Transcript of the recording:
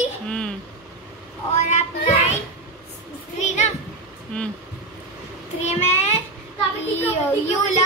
और आप 9 3 ना, 3 में यू.